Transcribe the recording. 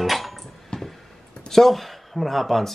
So I'm gonna hop on.